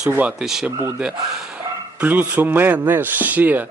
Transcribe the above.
Працювати ще буде. Плюс у мене ще.